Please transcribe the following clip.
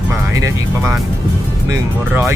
หมายเนี่ยอีกประมาณ 100